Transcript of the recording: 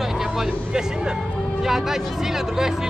Я понял. Я сильно? Я одна не сильно, другая сильно.